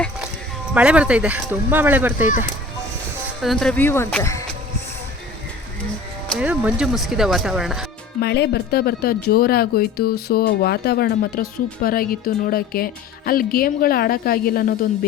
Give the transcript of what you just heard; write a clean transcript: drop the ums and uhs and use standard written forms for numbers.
ಮಳೆ ಬರ್ತೈತೆ, ತುಂಬ ಮಳೆ ಬರ್ತೈತೆ. ಅದೊಂಥರ ವ್ಯೂ ಅಂತ, ಏನು ಮಂಜು ಮುಸುಕಿದ ವಾತಾವರಣ. ಮಳೆ ಬರ್ತಾ ಬರ್ತಾ ಜೋರಾಗೋಯ್ತು. ಸೊ ವಾತಾವರಣ ಮಾತ್ರ ಸೂಪರಾಗಿತ್ತು ನೋಡೋಕ್ಕೆ. ಅಲ್ಲಿ ಗೇಮ್ಗಳು ಆಡೋಕ್ಕಾಗಿಲ್ಲ ಅನ್ನೋದೊಂದು.